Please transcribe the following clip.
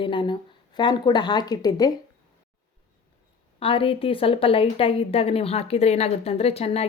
ನಾನು ಫ್ಯಾನ್ ಕೂಡ ಹಾಕಿಟ್ಟಿದ್ದೆ. ಆ ರೀತಿ ಸ್ವಲ್ಪ ಲೈಟಾಗಿದ್ದಾಗ ನೀವು ಹಾಕಿದರೆ ಏನಾಗುತ್ತೆ ಅಂದರೆ ಚೆನ್ನಾಗಿ.